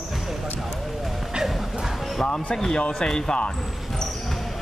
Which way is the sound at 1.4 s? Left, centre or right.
Right.